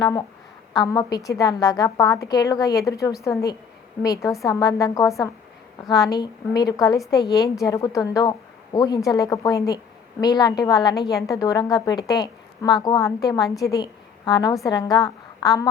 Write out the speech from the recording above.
అమ్మ పిచ్చిదానిలాగా 25 ఏళ్లుగా ఎదురు చూస్తుంది మీతో సంబంధం కోసం. కానీ మీరు కలిస్తే ఏం జరుగుతుందో ఊహించలేకపోయింది. మీలాంటి వాళ్ళని ఎంత దూరంగా పెడితే మాకు అంతే మంచిది. అనవసరంగా అమ్మ.